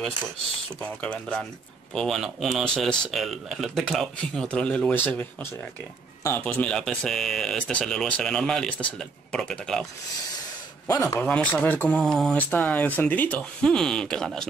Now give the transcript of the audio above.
Pues supongo que vendrán. Pues bueno, uno es el del teclado y otro el del USB, o sea que... Ah, pues mira, PC, este es el del USB normal y este es el del propio teclado. Bueno, pues vamos a ver cómo está encendidito. Qué ganas, ¿no?